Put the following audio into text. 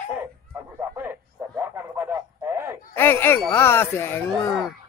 Eng, eng, ah si Eng mah.